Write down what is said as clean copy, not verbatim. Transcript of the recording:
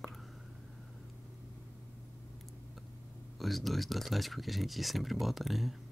Os dois do Atlético que a gente sempre bota, né?